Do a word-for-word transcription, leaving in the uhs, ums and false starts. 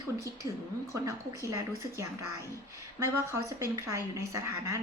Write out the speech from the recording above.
คุณคิดถึงคนทั้งคู่คิดและรู้สึกอย่างไร ไม่ว่าเขาจะเป็นใครอยู่ในสถานะ